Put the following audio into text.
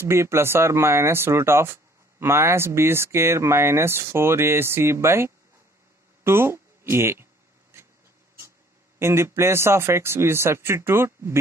B plus or minus root of minus b square minus 4ac by 2a. In the place of x we substitute b.